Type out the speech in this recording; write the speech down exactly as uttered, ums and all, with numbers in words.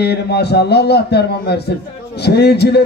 Maşallah, Allah derman versin. Seyirciler.